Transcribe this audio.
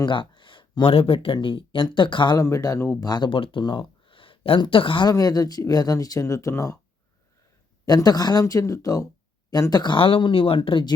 మొరపెట్టండి. ఎంతకాలం బిడ్డ నువ్వు బాధపడుతున్నావు? ఎంతకాలం వేదన చెందుతున్నావు? ఎంతకాలం చెందుతావు? ఎంతకాలం నీవు ఒంటరి?